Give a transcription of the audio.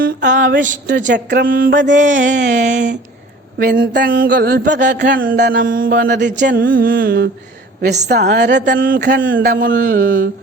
ఆ విష్ణు చక్రం వదే వింతంగుల్పక ఖండనంబునరిచన్ విస్తారతన్ ఖండముల్.